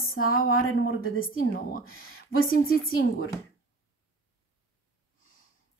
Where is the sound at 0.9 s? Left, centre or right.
Left.